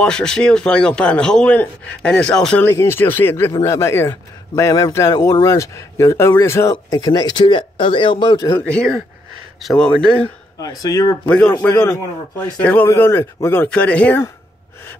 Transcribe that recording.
Washer seal's probably gonna find a hole in it, and it's also leaking. You still see it dripping right back here. Bam! Every time that water runs, it goes over this hump and connects to that other elbow to hook to here. So what we do? All right. So we're gonna want to replace that. Here's what we're gonna do. We're gonna cut it here.